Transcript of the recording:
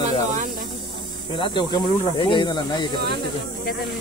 No anda. Espérate, busquémosle un raspón. Ella viene la Naya que.